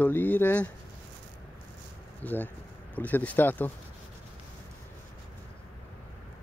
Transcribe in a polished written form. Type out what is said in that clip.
Lire. Cos'è? Polizia di Stato?